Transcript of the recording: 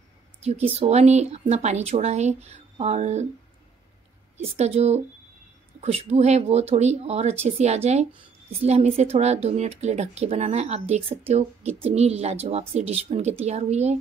क्योंकि सोआ ने अपना पानी छोड़ा है और इसका जो खुशबू है वो थोड़ी और अच्छे से आ जाए, इसलिए हमें इसे थोड़ा 2 मिनट के लिए ढक के बनाना है। आप देख सकते हो कितनी लाजवाब सी डिश बन के तैयार हुई है।